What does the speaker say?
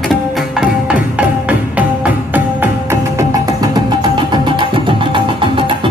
(no speech)